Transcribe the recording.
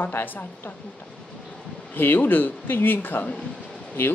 Tại sao chúng ta tu tập, hiểu được cái duyên khởi, hiểu.